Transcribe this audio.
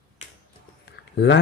La.